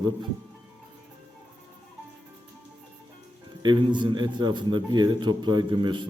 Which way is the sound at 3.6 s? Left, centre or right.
Centre.